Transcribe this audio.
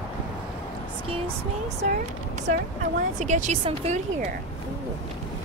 Excuse me, sir. Sir, I wanted to get you some food here.